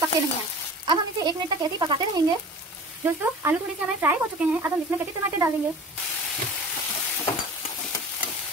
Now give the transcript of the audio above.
पके नहीं हैं। अब हम इसे 1 मिनट तक ऐसे ही पकाते रहेंगे। दोस्तों आलू थोड़े से हमारे फ्राई हो चुके हैं। अब हम इसमें कटे टमाटर डाल देंगे।